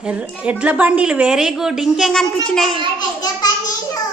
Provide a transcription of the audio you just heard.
ఎడ్ల బండిలు. Very good. ఇంకేం కనిపించినాయి?